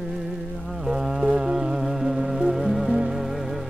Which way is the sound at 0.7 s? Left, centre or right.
Centre.